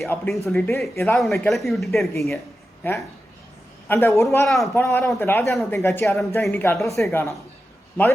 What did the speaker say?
அப்படின்னு சொல்லிட்டு ஏதாவது ஒன்று கிளப்பி விட்டுட்டே இருக்கீங்க. அந்த ஒரு வாரம், போன வாரம் ஒருத்தன் ராஜான்னு ஒருத்தன் கட்சி ஆரம்பித்தா இன்றைக்கி அட்ரஸே காணோம். மதுரை.